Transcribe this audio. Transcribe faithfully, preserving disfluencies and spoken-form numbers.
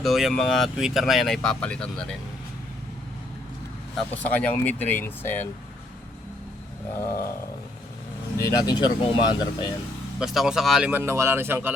Do, yung mga tweeter na yan ay papalitan na rin. Tapos sa kanyang mid-range, ayan. Ah, hindi natin sure kung umaandar pa yan. Basta kung sakali man na wala na siyang.